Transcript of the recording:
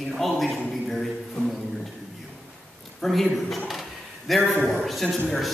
All of these will be very familiar to you. From Hebrews. Therefore, since we are